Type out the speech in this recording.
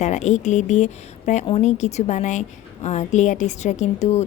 তারা এই ক্লে দিয়ে প্রায় অনেক কিছু বানায়। ক্লে আর্টিস্টরা কিন্তু।